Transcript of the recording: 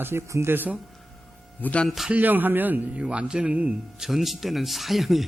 아세요? 군대에서 무단 탈영하면 완전 전시 때는 사형이에요.